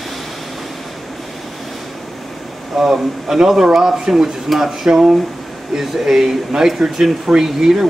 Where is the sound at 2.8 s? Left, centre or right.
Centre.